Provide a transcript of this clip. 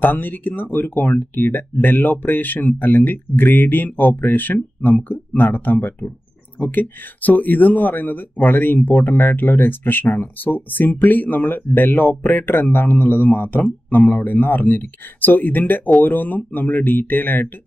തന്നിരിക്കുന്ന ഒരു ക്വാണ്ടിറ്റിയുടെ del operation അല്ലെങ്കിൽ ഗ്രേഡിയന്റ് ഓപ്പറേഷൻ നമുക്ക് നടത്താൻ പറ്റുള്ളൂ. ഓക്കെ, സോ ഇതെന്ന് പറയുന്നത് വളരെ ഇമ്പോർട്ടന്റ് ആയിട്ടുള്ള ഒരു എക്സ്പ്രഷനാണ്. സോ സിംപ്ലി നമ്മൾ ഡെൽ ഓപ്പറേറ്റർ എന്താണെന്നുള്ളത് മാത്രം നമ്മൾ അവിടെ നിന്ന് അറിഞ്ഞിരിക്കും. സോ ഇതിന്റെ ഓരോന്നും നമ്മൾ ഡീറ്റെയിൽ ആയിട്ട്